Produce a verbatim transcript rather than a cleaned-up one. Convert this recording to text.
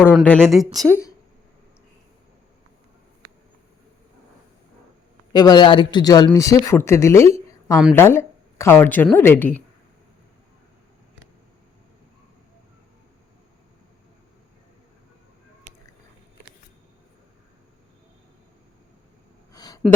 ফোড়ন ঢেলে দিচ্ছি। এবারে আরেকটু জল মিশিয়ে ফুটতে দিলেই আমডাল খাওয়ার জন্য রেডি।